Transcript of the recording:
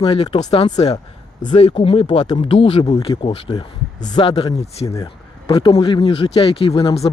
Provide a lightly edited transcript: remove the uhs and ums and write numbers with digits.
Електростанція, за яку ми платимо дуже великі кошти, задрані ціни, при тому рівні життя, який ви нам.